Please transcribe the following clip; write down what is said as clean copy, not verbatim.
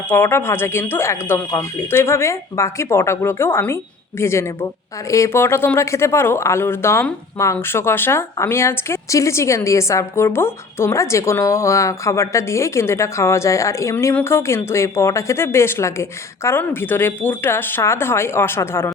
পরোটা ভাজা কিন্তু একদম কমপ্লিট। তো এভাবে বাকি পরোটাগুলোকেও আমি ভেজে নেব। আর এই পরোটা তোমরা খেতে পারো আলুর দম, মাংস কষা। আমি আজকে চিলি চিকেন দিয়ে সার্ভ করব। তোমরা যে কোনো খাবারটা দিয়েই কিন্তু এটা খাওয়া যায়। আর এমনি মুখেও কিন্তু এই পরোটা খেতে বেশ লাগে, কারণ ভিতরে পুরটা স্বাদ হয় অসাধারণ।